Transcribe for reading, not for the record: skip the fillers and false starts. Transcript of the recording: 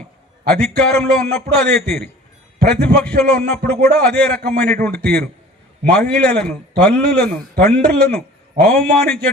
అధికారంలో ఉన్నప్పుడు అదే తీరు, ప్రతిపక్షంలో ఉన్నప్పుడు కూడా అదే రకమైనటువంటి తీరు. మహిళలను, తల్లులను, తండ్రులను అవమానించే.